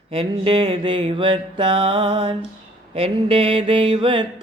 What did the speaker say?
എന്റെ ദൈവത്താൽ, എന്റെ ദൈവത്താൽ.